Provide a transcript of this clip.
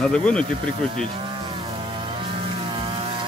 Надо вынуть и прикрутить.